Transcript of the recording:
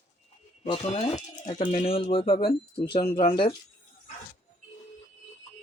প্রথমে একটা ম্যানুয়াল বই পাবেন তুলসান ব্র্যান্ডের।